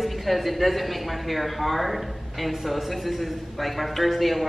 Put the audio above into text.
Because it doesn't make my hair hard. And so since this is like my first day of